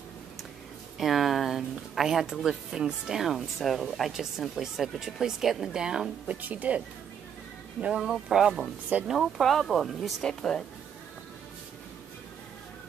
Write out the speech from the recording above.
And I had to lift things down, so I just simply said, would you please get in the down? Which he did. No problem. Said, no problem. You stay put.